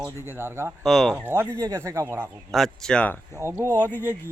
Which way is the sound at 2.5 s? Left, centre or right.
Centre.